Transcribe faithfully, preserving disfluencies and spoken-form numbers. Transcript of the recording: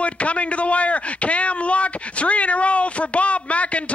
Coming to the wire, Cam Luck, three in a row for Bob McIntyre.